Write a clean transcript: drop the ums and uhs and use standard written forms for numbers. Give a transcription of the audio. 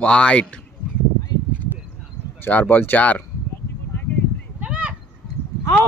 White. 4 ball 4.